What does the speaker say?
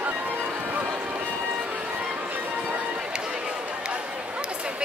Ho messo in